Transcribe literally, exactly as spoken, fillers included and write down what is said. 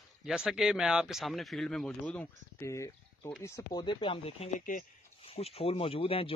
जैसा कि मैं आपके सामने फील्ड में मौजूद हूँ, तो इस पौधे पे हम देखेंगे कि कुछ फूल मौजूद हैं। जो।